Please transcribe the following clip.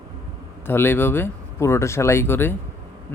তাহলে এইভাবে পুরোটা সেলাই করে।